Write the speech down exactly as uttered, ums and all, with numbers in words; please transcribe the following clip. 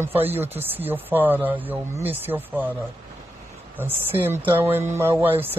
For you to see your father, you miss your father. And same time when my wife said,